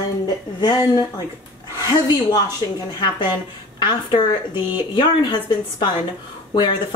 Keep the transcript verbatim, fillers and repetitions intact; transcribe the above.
And then like heavy washing can happen after the yarn has been spun, where the